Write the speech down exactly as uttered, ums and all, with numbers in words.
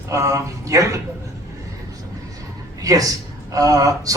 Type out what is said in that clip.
L S. So.